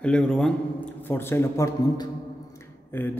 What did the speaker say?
Hello everyone, for sale apartment.